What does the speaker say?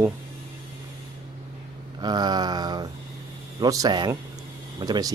ลดแสง มันจะเป็นสี